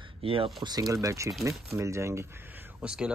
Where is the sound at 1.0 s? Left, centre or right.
Right.